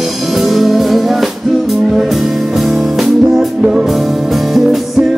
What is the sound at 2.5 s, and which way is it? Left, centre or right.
Music, centre.